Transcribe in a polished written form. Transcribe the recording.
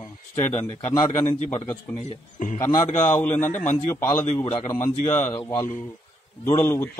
State అండి. కర్ణాటక నుంచి పట్టుకొచ్చుకునేవి. కర్ణాటక ఆవులు ఏంటంటే మంచిగా పాల దిగుబడి, అక్కడ మంచిగా వాళ్ళు దూడలు.